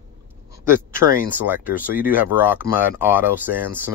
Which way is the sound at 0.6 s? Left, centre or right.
Centre.